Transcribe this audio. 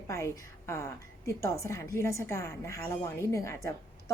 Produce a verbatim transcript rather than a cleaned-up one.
ไป ติดต่อสถานที่ราชการนะคะ ระวังนิดนึงอาจจะ